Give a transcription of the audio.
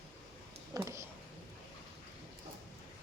ನೋಡಿ.